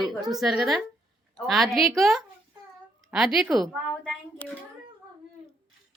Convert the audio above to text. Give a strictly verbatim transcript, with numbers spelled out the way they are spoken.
చూసారు కదా ఆద్వికు, ఆద్వికు. Wow, thank you.